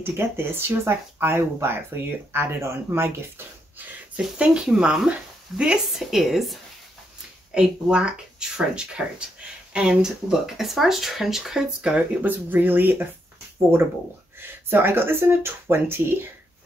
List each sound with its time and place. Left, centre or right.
0.0 s speech: right
4.2 s speech: centre
7.5 s speech: centre
12.2 s speech: right
14.4 s speech: right